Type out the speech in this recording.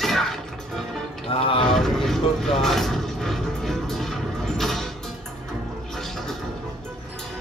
Ah, we're gonna get pooped on.